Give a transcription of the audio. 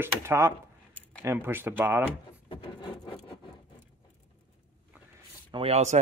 Push the top and push the bottom. And we also